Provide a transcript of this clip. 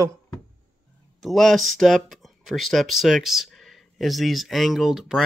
The last step for step 6 is these angled